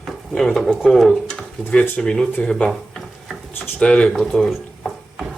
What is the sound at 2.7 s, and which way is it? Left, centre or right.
Drawer open or close, centre.